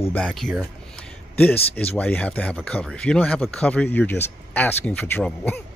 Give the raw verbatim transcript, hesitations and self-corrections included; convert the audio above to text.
Back here. This is why you have to have a cover. If you don't have a cover, you're just asking for trouble.